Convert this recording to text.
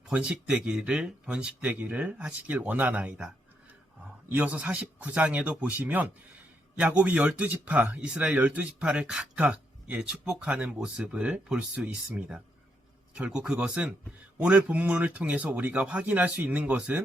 번식되기를 하시길 원하나이다. 이어서 49장에도 보시면 야곱이 12지파, 이스라엘 12지파를 각각 축복하는 모습을 볼 수 있습니다. 결국 그것은 오늘 본문을 통해서 우리가 확인할 수 있는 것은